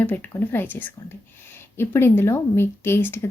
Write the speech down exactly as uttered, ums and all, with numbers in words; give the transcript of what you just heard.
పెట్టుకొని ఫ్రై చేసుకోండి. ఇప్పుడు ఇందులో మీకు టేస్ట్కి.